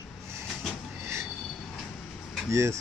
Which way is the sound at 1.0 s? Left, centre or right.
Right.